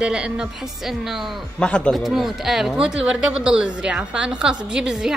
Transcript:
لأنه بحس انه ما حتضل بتموت. إيه بتموت الورده وبتضل الزريعه، فإنه خلص بجيب الزريعه.